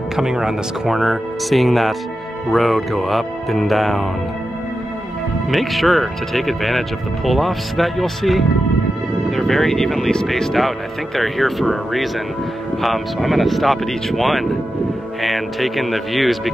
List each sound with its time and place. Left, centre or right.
0.1 s speech: centre
5.5 s speech: centre
11.1 s speech: centre